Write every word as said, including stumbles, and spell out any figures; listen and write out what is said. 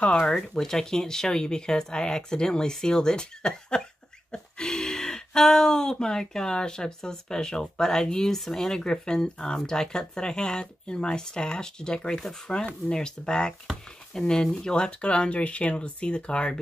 Card, which I can't show you because I accidentally sealed it. Oh my gosh, I'm so special. But I used some Anna Griffin um, die cuts that I had in my stash to decorate the front, and there's the back. And then you'll have to go to Andre's channel to see the card.